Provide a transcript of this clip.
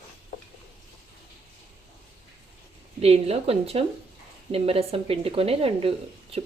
దీనిలో కొంచెం నిమ్మరసం పిండుకొని 2